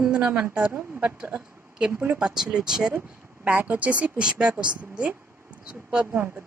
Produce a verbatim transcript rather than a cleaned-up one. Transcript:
కుందనం అంటారు, బట్ కెంపులు పచ్చలు ఇచ్చారు. బ్యాక్ వచ్చేసి పుష్ బ్యాక్ వస్తుంది. సూపర్గా ఉంటుంది.